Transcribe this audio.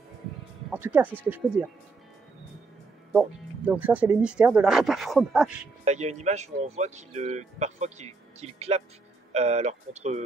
En tout cas, c'est ce que je peux dire. Bon, donc ça, c'est les mystères de la râpe à fromage. Il y a une image où on voit parfois qu'il clappe alors contre.